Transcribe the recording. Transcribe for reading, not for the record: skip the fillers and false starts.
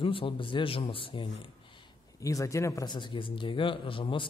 Сол бізде жұмыс, яғни изотерм процесс кезіндегі жұмыс.